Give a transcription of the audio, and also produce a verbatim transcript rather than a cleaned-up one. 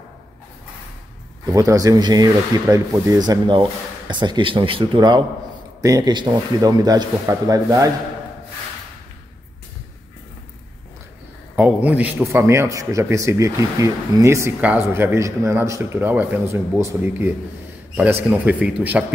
Eu vou trazer um engenheiro aqui para ele poder examinar essa questão estrutural. Tem a questão aqui da umidade por capilaridade. Alguns estufamentos que eu já percebi aqui que nesse caso eu já vejo que não é nada estrutural, é apenas um emboço ali que parece que não foi feito chapisco.